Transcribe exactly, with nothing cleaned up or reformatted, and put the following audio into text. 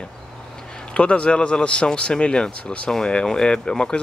Todas elas, elas são semelhantes, elas são, é, é uma coisa.